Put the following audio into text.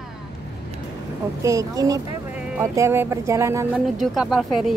Oke, kini OTW perjalanan menuju kapal feri.